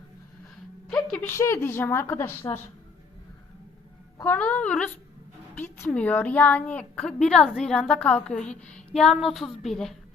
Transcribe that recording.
Peki bir şey diyeceğim arkadaşlar. Koronavirüs bitmiyor. Yani 1 Haziran'da kalkıyor. Yarın 31'i.